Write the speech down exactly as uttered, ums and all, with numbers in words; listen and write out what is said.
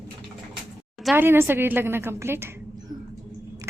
झाली ना सगळी लग्न कंप्लीट?